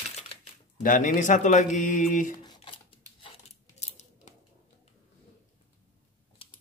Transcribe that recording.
Dan ini satu lagi.